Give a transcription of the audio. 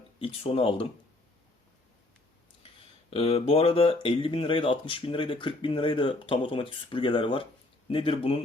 X10'u aldım. Bu arada 50 bin liraya da 60 bin liraya da 40 bin liraya da tam otomatik süpürgeler var. Nedir bunun?